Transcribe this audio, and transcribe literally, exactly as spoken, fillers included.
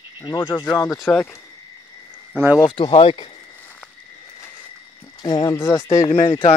And not just around the track. And I love to hike. And as I stated many times,